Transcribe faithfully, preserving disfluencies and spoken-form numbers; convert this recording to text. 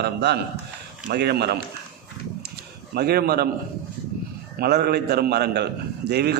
மரம்தான் மகிழ மரம். மகிழ மரம் மலர்களை தரும் மரங்கள். தெய்வீக.